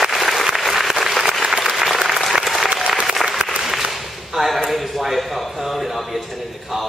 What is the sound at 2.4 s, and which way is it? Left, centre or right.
Applause, centre.